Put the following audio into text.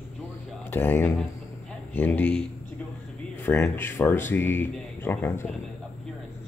Italian, Hindi, French, Farsi, there's all kinds of them.